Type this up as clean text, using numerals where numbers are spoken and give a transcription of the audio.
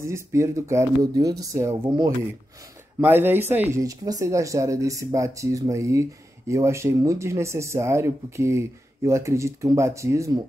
Desespero do cara, meu Deus do céu, vou morrer. Mas é isso aí, gente. O que vocês acharam desse batismo aí? Eu achei muito desnecessário, porque eu acredito que um batismo